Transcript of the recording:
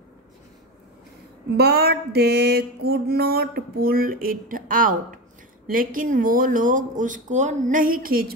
But they could not pull it out, लेकिन वो लोग उसको नहीं खींच।